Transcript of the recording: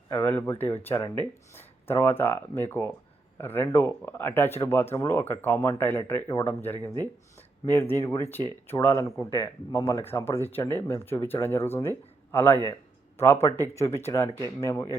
Availability వచ్చారండి. తర్వాత మీకు రెండు అటాచ్డ్ బాత్రూమ్లు, ఒక కామన్ టాయిలెట్ ఇవ్వడం జరిగింది. మీరు దీని గురించి చూడాలనుకుంటే మమ్మల్ని సంప్రదించండి, మేము చూపించడం జరుగుతుంది. అలాగే ప్రాపర్టీకి చూపించడానికి మేము.